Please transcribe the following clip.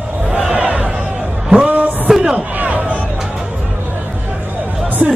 Sit down.